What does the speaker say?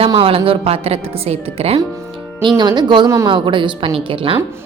மாவு ஒரு பாத்திரத்துக்கு சேர்த்துக்கிறேன். நீங்கள் வந்து கோதுமை மாவு கூட யூஸ் பண்ணிக்கலாம்.